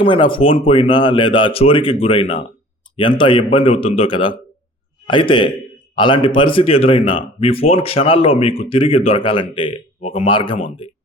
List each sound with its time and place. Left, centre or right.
0.0 s speech: left